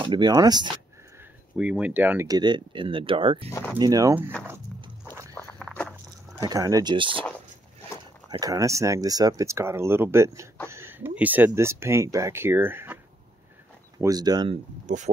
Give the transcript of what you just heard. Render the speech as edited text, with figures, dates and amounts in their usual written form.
To be honest, we went down to get it in the dark, you know. I kind of snagged this up. It's got a little bit, he said this paint back here was done before.